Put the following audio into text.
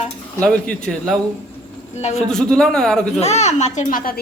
লাউয়ের কি হচ্ছে? লাউ শুধু শুধু লাউ না আরো কিছু? না, মাছের মাথা।